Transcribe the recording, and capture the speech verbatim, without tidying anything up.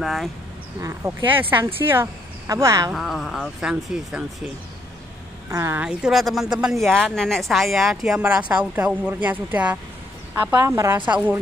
来。 Nah, oke, 生气哦，好不好？好好，生气生气。 Nah, itulah teman-teman ya, nenek saya, dia merasa udah umurnya sudah apa, merasa umurnya.